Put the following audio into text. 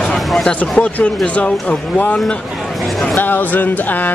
That's a quadrant result of 1,000.